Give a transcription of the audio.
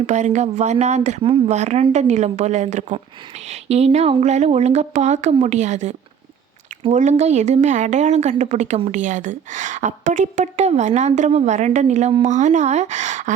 பாருங்க, வனாந்திரமும் வறண்ட நிலம் போல இருந்திருக்கும். ஏன்னா அவங்களால ஒழுங்காக பார்க்க முடியாது, ஒழுங்காக எதுவுமே அடையாளம் கண்டுபிடிக்க முடியாது. அப்படிப்பட்ட வனாந்திரமும் வறண்ட நிலமான.